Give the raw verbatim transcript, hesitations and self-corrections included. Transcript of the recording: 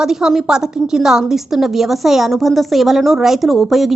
ఉపాధి హామీ పథకం కింద అందిస్తున్న వ్యవసాయ అనుబంధ సేవలను రైతులు ఉపయోగించుకోవాలని.